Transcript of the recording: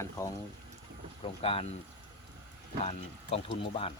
ของ โครงการ ผ่านกองทุนหมู่บ้าน